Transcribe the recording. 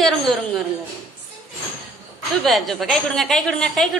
இருங்க இருங்க இருங்க. Super super. கை கொடுங்க, கை கொடுங்க, கை கொடுங்க.